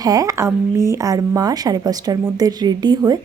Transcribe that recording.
হ্যাঁ, আমি আর মা 5:30টার মধ্যে রেডি হয়ে।